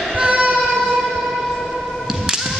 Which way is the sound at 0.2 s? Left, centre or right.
Right.